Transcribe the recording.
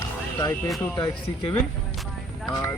Type A to type C cable. R.